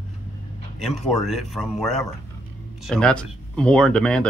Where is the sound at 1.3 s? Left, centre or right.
Centre.